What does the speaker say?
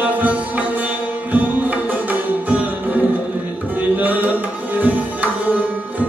نفس من دور منه، دلم گرفته.